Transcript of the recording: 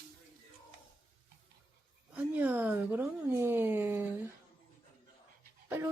아니야, 왜 그러니? 빨리.